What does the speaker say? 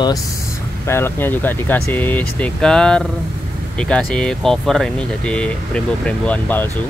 Terus peleknya juga dikasih stiker, dikasih cover ini jadi brembo-bremboan palsu.